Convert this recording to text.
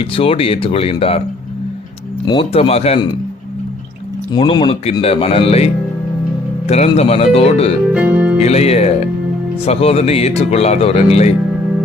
மகிழ்ச்சியோடு ஏற்றுக்கொள்கின்றார். மூத்த மகன் முணுமுணுக்கின்ற மனநிலை, திறந்த மனதோடு இளைய சகோதரனை ஏற்றுக்கொள்ளாத ஒரு நிலை.